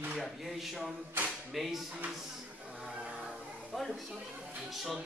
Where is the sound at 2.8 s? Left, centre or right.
Right.